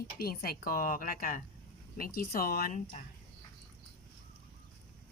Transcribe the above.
ปิ้งไส้กรอกแล้วก็ แมงจีซอนจ้ะ